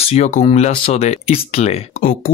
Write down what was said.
Con un lazo de ixtle.